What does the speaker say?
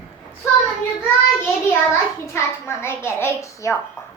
Sonuncu da yeri yala, hiç açmana gerek yok.